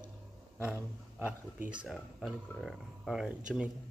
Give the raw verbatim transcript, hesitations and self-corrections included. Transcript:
Um, Ackee piece of aloe vera or Jamaican.